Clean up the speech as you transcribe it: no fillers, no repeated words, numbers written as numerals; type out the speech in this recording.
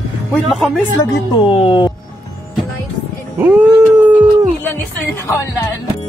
Wait, makamiss lagi to. Woo! Pila ni Sir Nolan.